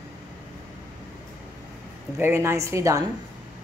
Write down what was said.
Very nicely done.